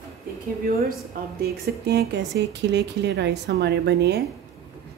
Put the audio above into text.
देखिए व्यूअर्स, आप देख सकते हैं कैसे खिले खिले राइस हमारे बने हैं।